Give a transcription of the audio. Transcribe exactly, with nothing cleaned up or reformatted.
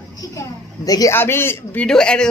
ठीक है। देखिए अभी वीडियो।